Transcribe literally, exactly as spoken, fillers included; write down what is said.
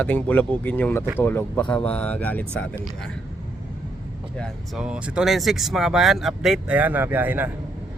Ating bulabugin yung natutulog, baka magalit sa atin, di ba? Yan. So si two nine six mga bayan, update, ayan, nabiyahe na.